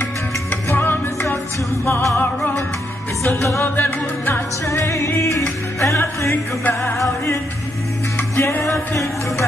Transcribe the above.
The promise of tomorrow is a love that will not change. And I think about it. Yeah, I think about